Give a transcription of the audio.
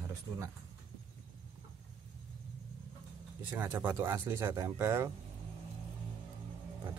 Harus lunak. Ini sengaja batu asli saya tempel. Batu.